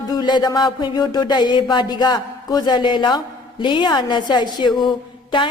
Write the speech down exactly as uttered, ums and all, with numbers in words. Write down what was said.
သူလယ်သမားဖွံ့ဖြိုးတိုးတက်ရေးပါတီကကိုယ်စားလှယ်လောင်းလေးရာနှစ်ဆယ့်ရှစ်ဦးတိုင်း။